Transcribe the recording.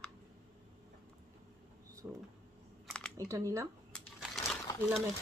So এটা নিলাম।